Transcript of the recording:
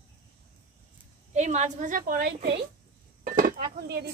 এই মাছ ভাজা কড়াইতেই এখন দিয়ে দিচ্ছি।